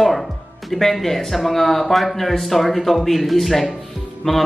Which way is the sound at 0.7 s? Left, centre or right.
Centre.